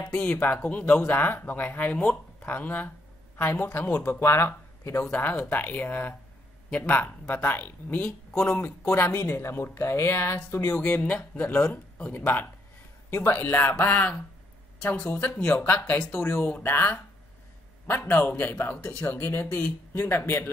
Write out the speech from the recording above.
NFT và cũng đấu giá vào ngày 21 tháng 1 vừa qua đó, thì đấu giá ở tại Nhật Bản và tại Mỹ. Konami này là một cái studio game nhé, rất lớn ở Nhật Bản. Như vậy là ba trong số rất nhiều các cái studio đã bắt đầu nhảy vào thị trường game NFT, nhưng đặc biệt.